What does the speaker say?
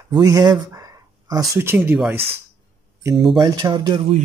We have a switching device. In mobile charger we